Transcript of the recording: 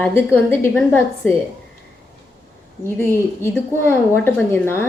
அதுக்கு வந்து tiffin box. இதுக்கும் ஓட்டப்பந்தயம் தான்.